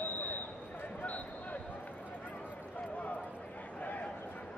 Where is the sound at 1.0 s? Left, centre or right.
Left.